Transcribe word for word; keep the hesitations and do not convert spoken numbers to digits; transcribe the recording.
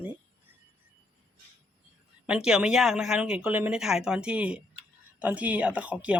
นี้ มันเกี่ยวไม่ยากนะคะน้องเก่งก็เลยไม่ได้ถ่ายตอนที่ ตอนที่เอาตะขอเกี่ยว